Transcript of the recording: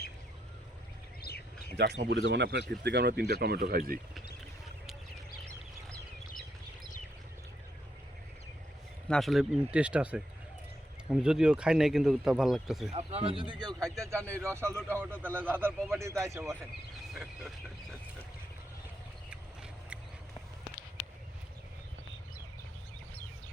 জাসমা বলে যেমন আপনার ক্ষেত থেকে আমরা তিনটা টমেটো খাইছি। না, আসলে টেস্ট আছে। আমি যদিও খাই নাই, কিন্তু তা ভালো লাগতেছে। আপনারা যদি কেউ খাইতে চান এই রসালো টমেটো, তাহলে দাদার প্রপার্টিতে এসে বলেন।